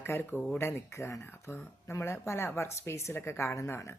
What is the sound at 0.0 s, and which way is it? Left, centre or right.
Speech, left.